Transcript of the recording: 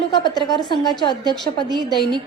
तालुका पत्रकार संघाच्या अध्यक्षपदी दैनिक.